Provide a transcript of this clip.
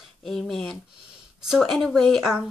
Amen. So anyway,